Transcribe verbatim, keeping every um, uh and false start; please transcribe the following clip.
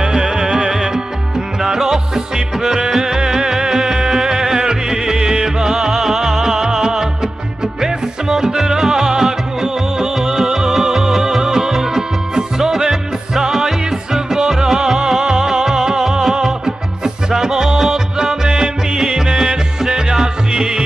Na rosi preliva, pesmom dragu zovem sa izvora, samo da me mine želja živa.